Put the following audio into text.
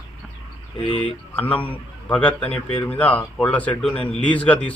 ఇది అన్నం భగత్ అనే పేరు మీద కోళ్ల షెడ్డు నేను లీజ్గా.